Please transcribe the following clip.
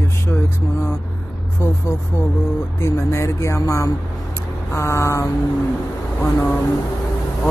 Još uvijek smo ono full, full, full u tim energijama. Ono,